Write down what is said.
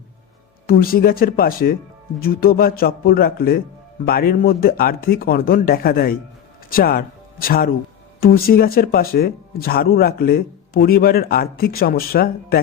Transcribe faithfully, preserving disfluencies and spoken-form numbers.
তুলসী গাছের পাশে জুতো বা চপ্পল রাখলে বাড়ির মধ্যে আর্থিক অনটন দেখা দেয়। চার, ঝাড়ু। তুলসী গাছের পাশে ঝাড়ু রাখলে পরিবারের আর্থিক সমস্যা দেখা।